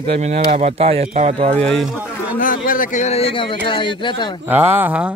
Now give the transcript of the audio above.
Terminé la batalla, estaba todavía ahí. No me acuerdo que yo le dije que la bicicleta. Ajá.